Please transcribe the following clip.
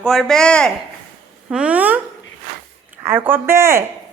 করবে? আর করবে?